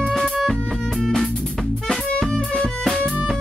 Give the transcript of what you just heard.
(no speech)